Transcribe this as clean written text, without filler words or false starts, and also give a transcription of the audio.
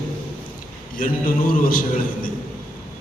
800 ವರ್ಷಗಳ ಹಿಂದೆ.